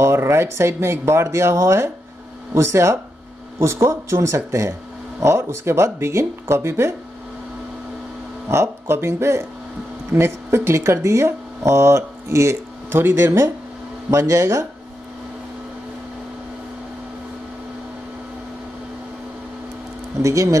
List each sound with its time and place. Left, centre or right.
0.0 s speech: right
8.5 s speech: right
20.2 s speech: right